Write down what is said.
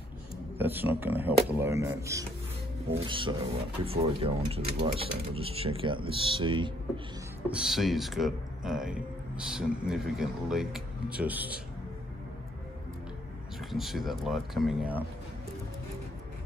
That's not going to help the low notes. Also, before I go on to the Vistec, I'll just check out this C. The C's got a significant leak, just as we can see that light coming out.